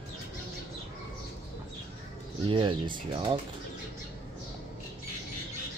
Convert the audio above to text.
ये है जी सियाख।